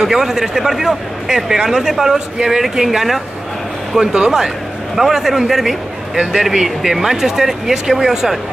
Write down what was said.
Lo que vamos a hacer este partido es pegarnos de palos y a ver quién gana con todo mal. Vamos a hacer un derbi, el derbi de Manchester, y es que voy a usar